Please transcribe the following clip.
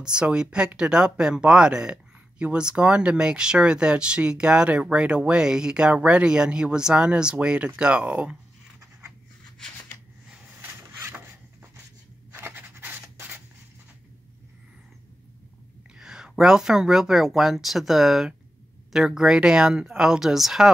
So he picked it up and bought it. He was going to make sure that she got it right away. He got ready and he was on his way to go. Ralph and Rupert went to their great aunt Alda's house.